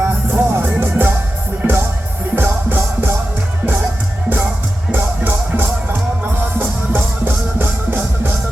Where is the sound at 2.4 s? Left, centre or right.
Right.